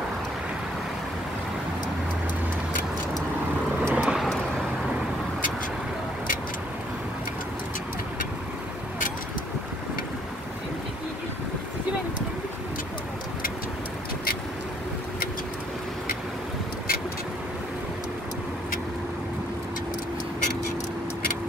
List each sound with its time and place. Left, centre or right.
3.9 s vehicle: centre